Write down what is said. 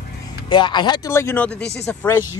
Yeah, I had to let you know that this is a fresh